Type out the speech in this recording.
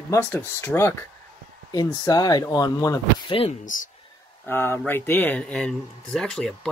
It must have struck inside on one of the fins right there, and there's actually a